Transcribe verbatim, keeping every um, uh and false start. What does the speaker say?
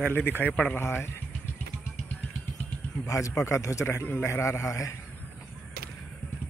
Rally दिखाई पड़ रहा है, भाजपा का ध्वज लहरा रहा है।